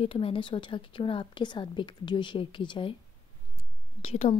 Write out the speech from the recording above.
तो मैंने सोचा कि क्यों ना आपके साथ भी एक वीडियो शेयर की जाए। जी तो।